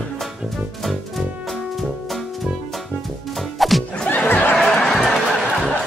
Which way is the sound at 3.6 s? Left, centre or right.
Centre.